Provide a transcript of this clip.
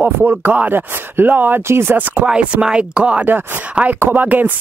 Powerful God, Lord Jesus Christ, my God, I come against